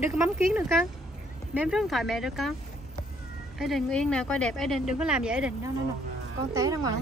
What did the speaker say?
Đừng có bấm kiến được con. Mẹ rớt điện thoại mẹ được con. Aiden yên nè, coi đẹp Aiden, đừng có làm vậy Aiden, no no no. Con té ra ngoài.